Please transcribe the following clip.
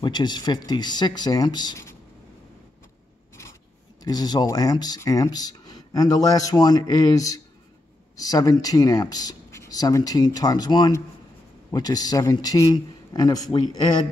which is 56 amps. This is all amps, amps. And the last one is 17 amps. 17 times 1, which is 17. And if we add